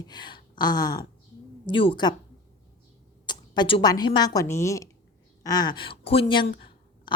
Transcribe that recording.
อยู่กับ ปัจจุบันให้มากกว่านี้ คุณยัง